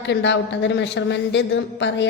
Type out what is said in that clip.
ഉണ്ടാവും. അതൊരു മെഷർമെൻറ്റ് ഇത് പറയുക.